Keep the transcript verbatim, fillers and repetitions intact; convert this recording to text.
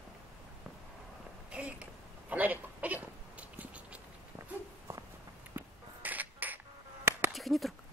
Фонарик. Тихо, не трогай.